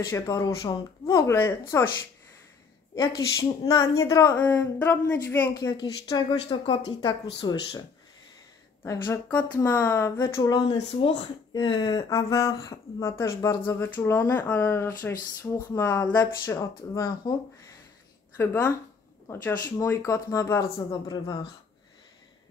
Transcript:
Się poruszą, w ogóle coś, jakiś drobny dźwięk jakiś czegoś, to kot i tak usłyszy. Także kot ma wyczulony słuch, a węch ma też bardzo wyczulony, ale raczej słuch ma lepszy od węchu, chyba. Chociaż mój kot ma bardzo dobry węch.